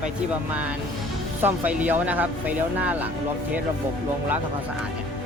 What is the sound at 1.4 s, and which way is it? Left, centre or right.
Speech, centre.